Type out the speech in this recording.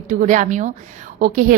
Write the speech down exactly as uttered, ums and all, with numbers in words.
একটু করে আমিও ওকে।